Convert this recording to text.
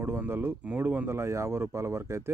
300, 350 రూపాయల వరకు అయితే.